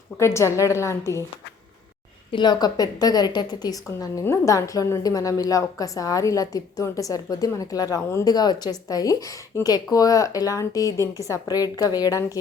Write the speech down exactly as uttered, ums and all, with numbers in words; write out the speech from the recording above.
ఒక జల్లెడ లాంటి ఇలా ఒక పెద్ద గరిటె అయితే తీసుకున్నాను నేను. దాంట్లో నుండి మనం ఇలా ఒక్కసారి ఇలా తిప్పుతూ ఉంటే సరిపోద్ది, మనకి ఇలా రౌండ్గా వచ్చేస్తాయి. ఇంకెక్కువ ఎలాంటి దీనికి సపరేట్గా వేయడానికి.